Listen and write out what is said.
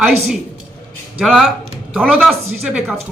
আইসি যারা দলদাস হিসেবে কাজ।